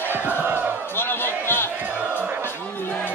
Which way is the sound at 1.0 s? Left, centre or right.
Left.